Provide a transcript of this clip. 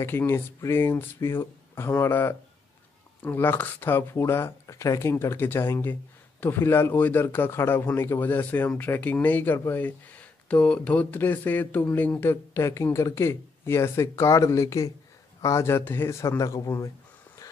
Trekking experience भी हमारा लक्ष्य था, पूरा ट्रैकिंग करके जाएंगे। तो फिलहाल वेदर का ख़राब होने की वजह से हम ट्रैकिंग नहीं कर पाए। तो धोत्रे से तुमलिंग तक ट्रैकिंग करके या ऐसे कार लेके आ जाते हैं संदाकफू में।